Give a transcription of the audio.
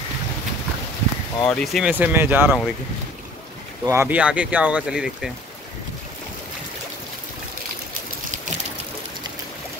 और इसी में से मैं जा रहा हूँ देखिए। तो अभी आगे क्या होगा चलिए देखते हैं।